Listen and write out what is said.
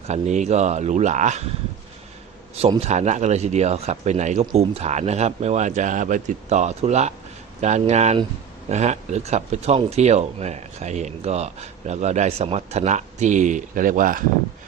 คันนี้ก็หรูหรา สมฐานะกันเลยทีเดียวขับไปไหนก็ภูมิฐานนะครับ ไม่ว่าจะไปติดต่อธุระการงานนะฮะหรือขับไปท่องเที่ยวแหมใครเห็นก็แล้วก็ได้สมรรถนะที่ก็เรียกว่า